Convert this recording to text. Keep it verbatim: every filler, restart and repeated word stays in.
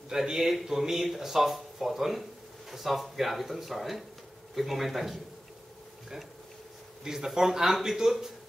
Radiate, to emit a soft photon, a soft graviton, sorry, with momenta q. Okay? This is the form amplitude.